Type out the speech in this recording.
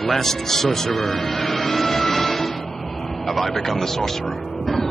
Last Sorcerer. Have I become the sorcerer?